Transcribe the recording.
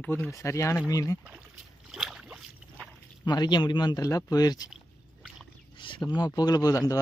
போதுங்க, சரியான மீன். மறைக்க முடியுமான்னு தெரியல, போயிடுச்சு. சும்மா போகல போகுது அந்த.